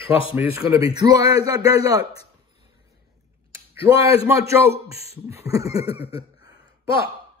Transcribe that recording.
Trust me, it's going to be dry as a desert. Dry as my jokes. But